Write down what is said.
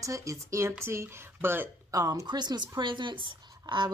It's empty, but Christmas presents, I